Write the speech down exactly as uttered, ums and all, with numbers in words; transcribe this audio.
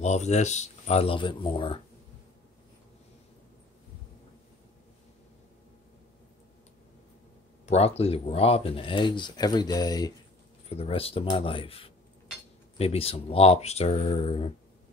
Love this. I love it more. Broccoli rabe and eggs every day for the rest of my life. Maybe some lobster.